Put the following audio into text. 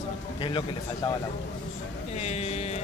¿Qué es lo que le faltaba al auto?